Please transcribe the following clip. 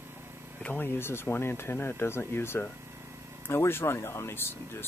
It only uses one antenna. It doesn't use a... No, we're just running Omnis.